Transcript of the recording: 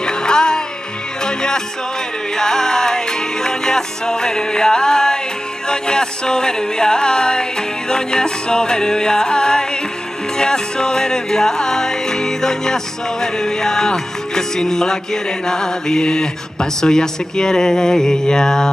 Ay, doña Soberbia, ay, doña Soberbia, ay, doña Soberbia, ay, doña Soberbia, ay, doña Soberbia, ay, doña Soberbia, que si no la quiere nadie, pa' eso ya se quiere ella.